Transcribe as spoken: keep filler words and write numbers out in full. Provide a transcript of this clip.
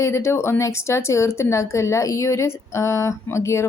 ചെയ്തിട്ട് ഒന്ന് എക്സ്ട്രാ ചേർത്തുണ്ടാക്കുകയല്ല, ഈ ഒരു ഗിയർ.